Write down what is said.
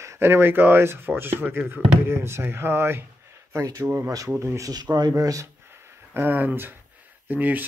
Anyway, guys, I thought I just want to give a quick video and say hi. Thank you to all the new subscribers and the new.